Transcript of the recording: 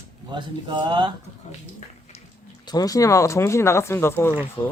뭐 하십니까? 정신이 나갔습니다, 서울 선수.